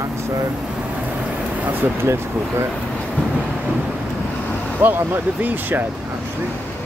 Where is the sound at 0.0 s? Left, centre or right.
Right.